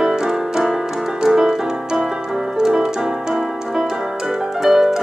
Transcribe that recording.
(no speech)